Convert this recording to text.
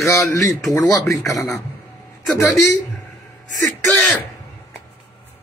Ligne tongo wa birin kanana. C'est-à-dire, c'est clair.